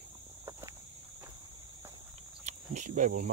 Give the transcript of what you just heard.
You should be able to